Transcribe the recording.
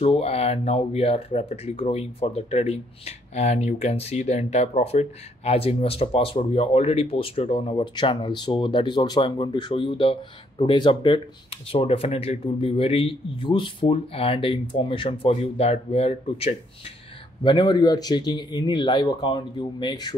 Slow, and now we are rapidly growing for the trading, and you can see the entire profit as investor password we are already posted on our channel. So that is also I'm going to show you the today's update. So definitely it will be very useful and information for you that where to check. Whenever you are checking any live account, you make sure.